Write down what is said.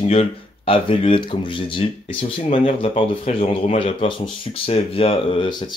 Single avait lieu d'être, comme je vous ai dit. Et c'est aussi une manière de la part de Fresh de rendre hommage un peu à son succès via cette